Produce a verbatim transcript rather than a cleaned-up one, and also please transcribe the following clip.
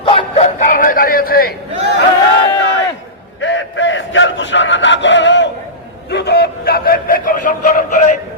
কষ্টের কারণ হয়ে দাঁড়িয়েছে। আমরা চাই এই পে স্কেল ঘোষণা না করা হোক, দ্রুত যাতে পে কমিশন গঠন করে।